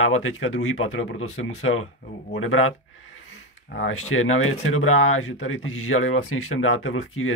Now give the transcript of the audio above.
Dávat teďka druhý patro, proto jsem musel odebrat. A ještě jedna věc je dobrá, že tady ty žížaly vlastně, když tam dáte vlhký